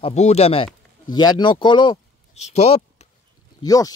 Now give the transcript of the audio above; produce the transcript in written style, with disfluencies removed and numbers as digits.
A budeme jedno kolo, stop, još.